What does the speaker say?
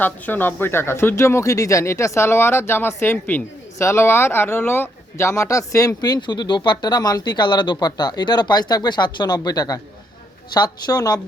790 টাকা। সূর্যমুখী ডিজাইন, এটা সালোয়ার আর জামা সেম পিন, সালোয়ার আর হলো জামাটা সেম পিন, শুধু দোপাট্টাটা মাল্টি কালারের দোপাট্টা। এটারও প্রাইস থাকবে 790 টাকা, 790।